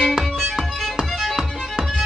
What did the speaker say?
(no speech)